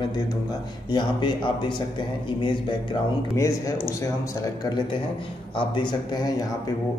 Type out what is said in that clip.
मैं दे दूंगा। यहाँ पे आप देख सकते हैं image background image है, उसे हम सेलेक्ट कर लेते हैं। आप देख सकते हैं यहाँ पे वो।